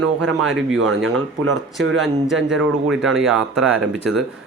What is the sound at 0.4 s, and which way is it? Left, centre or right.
Speech, centre.